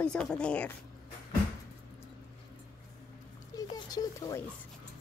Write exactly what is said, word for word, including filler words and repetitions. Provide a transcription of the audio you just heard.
Over there. You got chew toys.